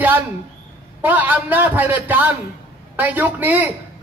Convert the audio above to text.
ยัน ว่าอำนาจเผด็จการในยุคนี้